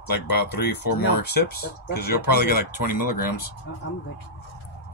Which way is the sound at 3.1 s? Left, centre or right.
Left.